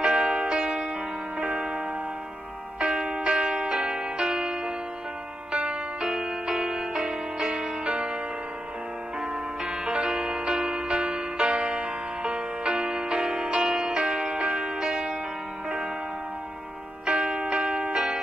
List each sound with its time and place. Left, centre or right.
0.0 s music: centre
3.1 s music: right
9.2 s music: centre
17.0 s music: right